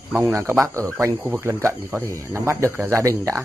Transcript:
Mong là các bác ở quanh khu vực lân cận thì có thể nắm bắt được là gia đình đã.